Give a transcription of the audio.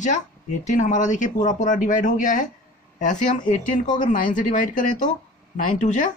जा 18, हमारा देखिए पूरा पूरा डिवाइड हो गया है। ऐसे हम 18 को अगर 9 से डिवाइड करें तो 9 2 जा।